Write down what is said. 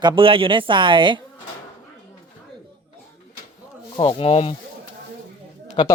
กระเบืออยู่ในสาย โขกงม ก็